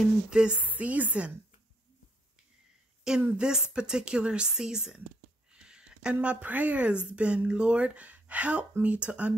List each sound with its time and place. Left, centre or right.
0.3 s a woman's voice: centre
0.6 s speech: right
3.2 s a woman's voice: centre
5.5 s a sound: centre
6.2 s speech: right